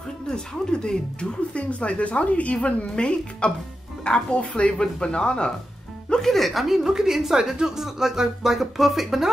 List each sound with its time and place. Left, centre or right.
0.3 s speech: centre
1.5 s speech: left
6.2 s a woman's voice: centre